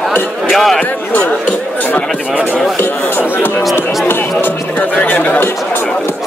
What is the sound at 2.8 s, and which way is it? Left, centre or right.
Speech, left.